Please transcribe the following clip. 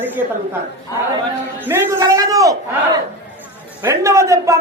తగులుతారు, నీకు తగలదు. రెండవ దెబ్బ.